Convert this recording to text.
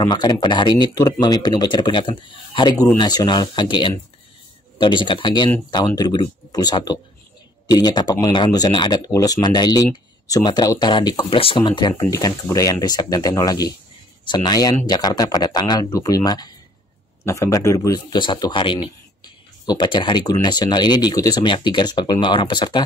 Makarim pada hari ini turut memimpin upacara peringatan Hari Guru Nasional HGN atau disingkat HGN tahun 2021. Dirinya tampak mengenakan busana adat Ulos Mandailing, Sumatera Utara di Kompleks Kementerian Pendidikan Kebudayaan Riset dan Teknologi, Senayan, Jakarta pada tanggal 25 November 2021 hari ini. Upacara Hari Guru Nasional ini diikuti sebanyak 345 orang peserta.